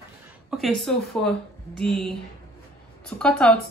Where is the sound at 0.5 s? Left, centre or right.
Centre.